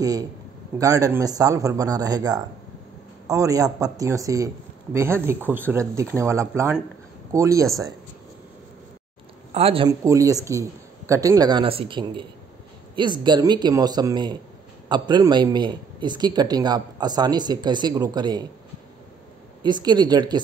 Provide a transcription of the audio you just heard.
के गार्डन में साल भर बना रहेगा और यह पत्तियों से बेहद ही खूबसूरत दिखने वाला प्लांट कोलियस है। आज हम कोलियस की कटिंग लगाना सीखेंगे। इस गर्मी के मौसम में अप्रैल मई में इसकी कटिंग आप आसानी से कैसे ग्रो करें, इसके रिजल्ट के।